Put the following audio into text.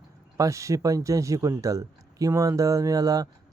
585 quintal. किमान दर मिळाला.